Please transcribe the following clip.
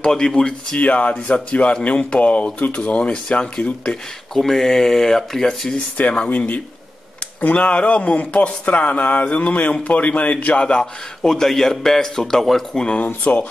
Po' di pulizia, disattivarne un po', tutto sono messe anche tutte come applicazioni sistema, quindi una ROM un po' strana, secondo me un po' rimaneggiata o da Gearbest o da qualcuno, non so.